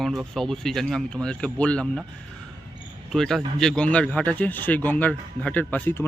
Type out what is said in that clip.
Comment বক্সে অবশ্যই জানিও, আমি তোমাদেরকে বললাম না। তো এটা যে গঙ্গার ঘাট আছে সেই গঙ্গার ঘাটের পাশেই তোমরা।